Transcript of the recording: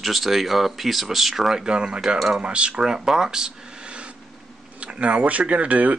Just a piece of a Strike Gundam I got out of my Scrapbox. Now what you're going to do